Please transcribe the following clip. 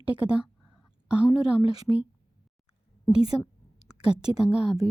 కదా? అవును రామలక్ష్మి, నిజం. ఖచ్చితంగా ఆ.